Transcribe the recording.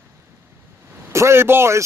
Playboys.